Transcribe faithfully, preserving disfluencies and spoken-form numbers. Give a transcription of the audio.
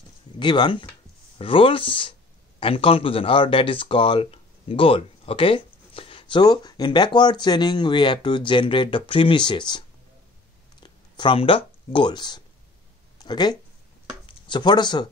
Given rules and conclusion, or that is called goal. Okay, so in backward chaining we have to generate the premises from the goals. Okay, so for the